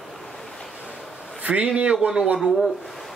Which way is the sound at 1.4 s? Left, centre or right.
Right.